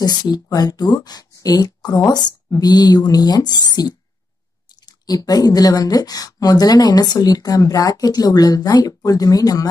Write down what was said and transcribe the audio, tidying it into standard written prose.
Is equal to A cross B union C. இப்போ இதில் வந்து முதல்ல நான் என்ன சொல்லியிருக்கேன், பிராக்கெட்ல உள்ளது தான் எப்பொழுதுமே நம்ம.